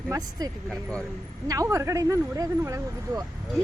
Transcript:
ಮಸ್ತ್ ಐತಿ ಗುಡಿ. ನಾವು ಹೊರಗಡೆಯಿಂದ ನೋಡಿ ಅದನ್ನ ಒಳಗೆ ಹೋಗಿದ್ವು.